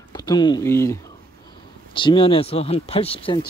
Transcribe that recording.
보통 이 지면에서 한 80cm.